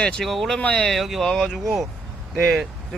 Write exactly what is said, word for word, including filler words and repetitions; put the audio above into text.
제가 오랜만에 여기 와가지고 네.